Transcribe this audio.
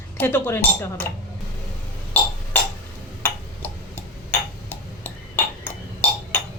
থেতো করে নিতে হবে।